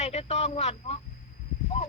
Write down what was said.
แต่ต่องวดเนาะ